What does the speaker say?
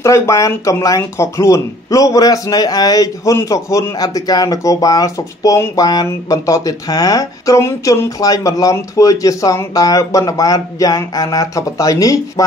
ត្រូវបានកម្លាំងឃាត់ខ្លួន។ លោកវរៈសេនីយ៍ឯកហ៊ុនសុខហ៊ុន អធិការនគរបាលស្រុកស្ពង បានបន្តទៀតថា ក្រុមជនក្លែងបន្លំធ្វើជាសង្ឃដើរបិណ្ឌបាតយ៉ាងអនាធិបតេយ្យនេះ។